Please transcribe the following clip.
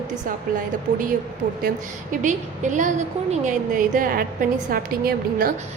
ஊற்றி சாப்பிட்லாம். இதை பொடியை போட்டு இப்படி எல்லாத்துக்கும் நீங்கள் இந்த இதை ஆட் பண்ணி சாப்பிட்டீங்க அப்படின்னா.